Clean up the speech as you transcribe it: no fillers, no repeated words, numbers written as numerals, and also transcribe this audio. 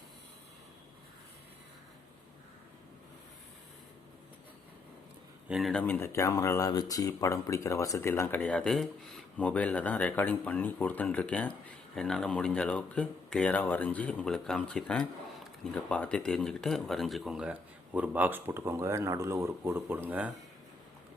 என்னிடம் இந்த கேமராலாம் வச்சு படம் பிடிக்கிற வசதியெல்லாம் கிடையாது. மொபைலில் தான் ரெக்கார்டிங் பண்ணி கொடுத்துட்டுருக்கேன். என்னால் முடிஞ்ச அளவுக்கு கிளியராக வரைஞ்சி உங்களுக்கு காமிச்சிட்டேன். நீங்கள் பார்த்து தெரிஞ்சுக்கிட்டு வரைஞ்சிக்கோங்க. ஒரு பாக்ஸ் போட்டுக்கோங்க, நடுவில் ஒரு கோடு போடுங்க.